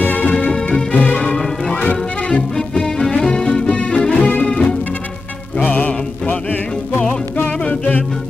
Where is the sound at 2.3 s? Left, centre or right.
Centre.